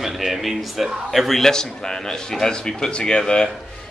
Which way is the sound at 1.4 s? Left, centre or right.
Centre.